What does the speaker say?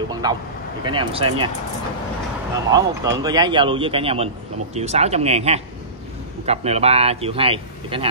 Bằng đồng thì cả nhà mình xem nha. Mỗi một tượng có giá giao lưu với cả nhà mình là 1.600.000 ha. Một cặp này là 3,2 triệu thì cả nhà.